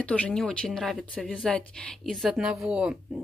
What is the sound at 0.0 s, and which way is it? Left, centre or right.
A woman's voice, left.